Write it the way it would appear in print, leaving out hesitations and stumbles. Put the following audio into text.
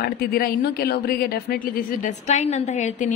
ಮಾಡ್ತಿದ್ದೀರಾ. ಇನ್ನು ಕೆಲವೊಬ್ಬರಿಗೆ definitely this is destined ಅಂತ ಹೇಳ್ತೀನಿ.